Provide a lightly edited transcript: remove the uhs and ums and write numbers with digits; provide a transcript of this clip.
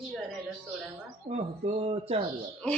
કરે રસોડામાં? ઓહ, તો ચાર વાર.